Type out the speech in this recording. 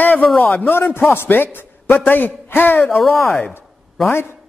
Have arrived, not in prospect, but they had arrived, right?